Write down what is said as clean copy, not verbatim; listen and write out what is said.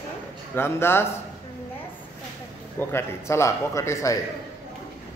रामदास कोकाटे. चला कोकाटे साहेब.